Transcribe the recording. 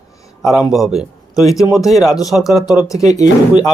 আরম্ভ হবে। তো ইতিমধ্যেই রাজ্য সরকারের তরফ থেকে এইটুকুই।